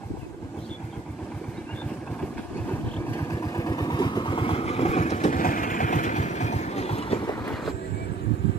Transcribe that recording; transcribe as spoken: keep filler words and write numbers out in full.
(no speech)